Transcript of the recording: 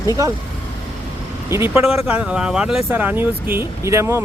నికాల్. ఇది ఇప్పటి వరకు వాడలేదు సార్, అన్యూజ్కి. ఇదేమో.